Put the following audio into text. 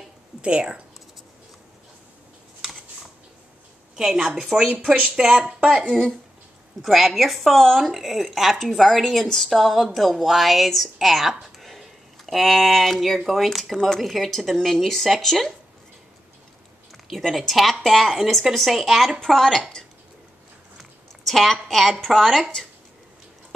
There. Okay, now before you push that button, grab your phone after you've already installed the Wyze app, and you're going to come over here to the menu section. You're going to tap that, and it's going to say add a product. Tap add product.